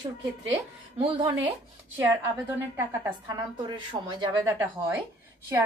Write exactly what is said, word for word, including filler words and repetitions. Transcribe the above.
ক্ষেত্রে মূলধনে শেয়ার আবেদনের টাকাটা স্থানান্তরের সময় জাবেদাটা হয় শেয়ার।